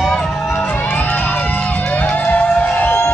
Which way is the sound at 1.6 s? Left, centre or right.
Left.